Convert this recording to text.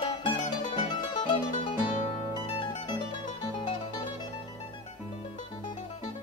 (no speech)